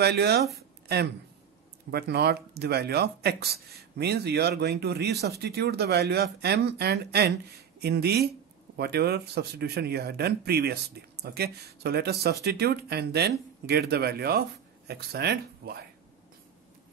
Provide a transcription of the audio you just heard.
Value of m but not the value of x, means you are going to resubstitute the value of m and n in the whatever substitution you had done previously. Okay, so let us substitute and then get the value of x and y.